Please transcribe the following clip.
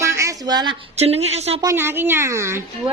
Es walah, jenenge es apa nyakinya?